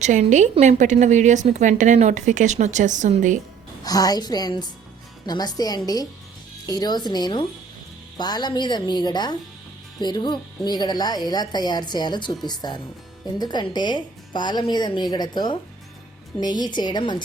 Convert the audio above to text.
చేయండి. మేము పెట్టిన వీడియోస్ మీకు వెంటనే నోటిఫికేషన్ వచ్చేస్తుంది. హాయ్ ఫ్రెండ్స్, నమస్తే అండి. ఈరోజు నేను పాల మీద మీగడ పెరుగు మీగడలా ఎలా తయారు చేయాలో చూపిస్తాను. ఎందుకంటే పాల మీద మీగడతో నెయ్యి చేయడం మంచిది.